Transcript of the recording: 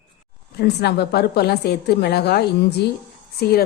Friends, நம்ம பருப்பெல்லாம் சேர்த்து மிளகாய், இஞ்சி, சீரகம்.